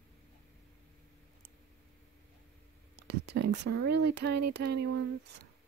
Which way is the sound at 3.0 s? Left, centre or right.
Right.